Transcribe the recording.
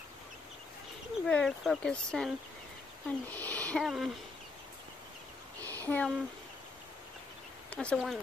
Better focus in on him. Him. That's the one.